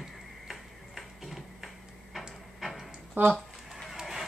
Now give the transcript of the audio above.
Ah.